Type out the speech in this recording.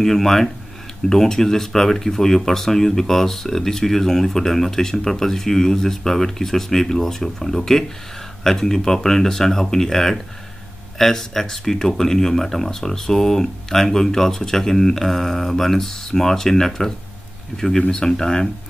In your mind, don't use this private key for your personal use, because this video is only for demonstration purpose. If you use this private key, so it may be lost your fund. Okay, I think you properly understand how can you add SXP token in your MetaMask wallet. So I'm going to also check in Binance Smart Chain Network if you give me some time.